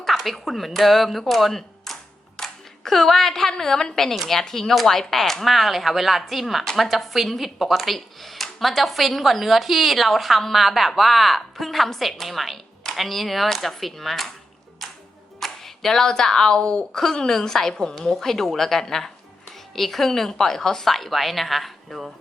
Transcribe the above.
กลับไปขุ่นเหมือนเดิมทุกคน คือว่าถ้าเนื้อมันเป็นอย่างเงี้ยทิ้งเอาไว้แปลกมากเลยค่ะ เวลาจิ้มอ่ะมันจะฟินผิดปกติ มันจะฟินกว่าเนื้อที่เราทำมาแบบว่าเพิ่งทำเสร็จใหม่ๆ อันนี้เนื้อมันจะฟินมาก เดี๋ยวเราจะเอาครึ่งหนึ่งใส่ผงมุกให้ดูแล้วกันนะ อีกครึ่งหนึ่งปล่อยเขาใส่ไว้นะคะ ดู